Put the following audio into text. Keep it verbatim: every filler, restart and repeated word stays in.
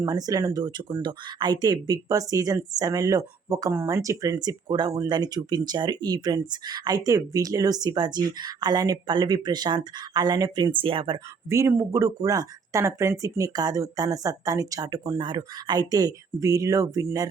మనసులను దోచుకుందో. అయితే big boss season సెవెన్లో ఒక మంచి ఫ్రెండ్షిప్ కూడా ఉందని చూపించారు ఈ ఫ్రెండ్స్. అయితే వీళ్ళలో శివాజీ, అలానే పల్లవి ప్రశాంత్, అలానే ప్రిన్స్ యావర్, వీరి ముగ్గురు కూడా తన ఫ్రెండ్షిప్ని కాదు తన సత్తాని చాటుకున్నారు. అయితే వీరిలో విన్నర్.